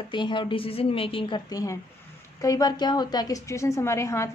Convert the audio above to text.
करते हैं और डिसीजन मेकिंग करते हैं। कई बार क्या होता है कि सिचुएशंस हमारे हाथ।